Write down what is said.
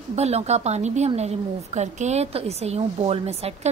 भल्लों का पानी भी हमने रिमूव करके तो इसे यूं बोल में सेट कर।